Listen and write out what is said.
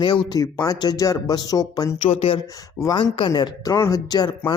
90થી 5275, Wankaner 3500.